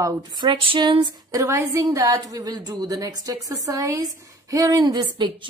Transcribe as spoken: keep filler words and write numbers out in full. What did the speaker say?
About fractions. Revising that, we will do the next exercise. Here in this picture.